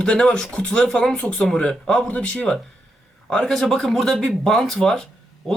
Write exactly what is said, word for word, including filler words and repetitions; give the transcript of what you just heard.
Burada ne var? Şu kutuları falan mı soksam oraya? Aa, burada bir şey var. Arkadaşlar bakın, burada bir bant var.